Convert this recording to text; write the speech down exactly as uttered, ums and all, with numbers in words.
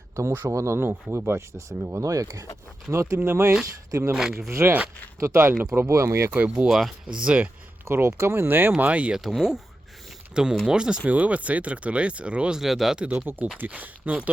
Тому що воно, ну, ви бачите самі, воно яке. Ну, тим не менш, тим не менш, вже тотально проблеми, якої була з коробками, немає. Тому, тому можна сміливо цей тракторець розглядати до покупки. Ну,